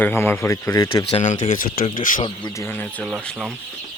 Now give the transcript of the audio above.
আমার Faridpur YouTube channel থেকে ছোট্ট একটি শর্ট ভিডিও নিয়ে চলে আসলাম।